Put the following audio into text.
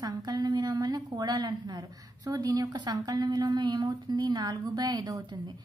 సంకలన విలోమాలను కూడాలంటున్నారు. So దీని యొక్క సంకలన విలోమం ఏమవుతుంది? 4/5 అవుతుంది.